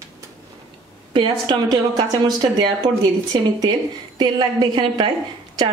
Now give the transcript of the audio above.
পেঁয়াজ, টমেটো এবং কাঁচামরিচটা দেওয়ার পর দিয়ে দিচ্ছি আমি তেল। তেল লাগবে এখানে প্রায় 4